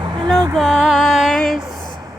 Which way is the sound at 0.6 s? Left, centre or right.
Centre.